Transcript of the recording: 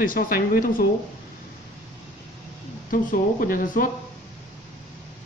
Để so sánh với thông số của nhà sản xuất.